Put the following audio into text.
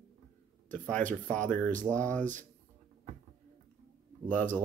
Defies her father's laws. Loves a